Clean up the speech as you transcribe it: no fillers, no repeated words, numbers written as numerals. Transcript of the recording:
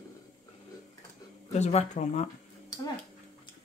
There's a wrapper on that. I know.